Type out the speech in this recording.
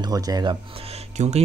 हो जाएगा, क्योंकि।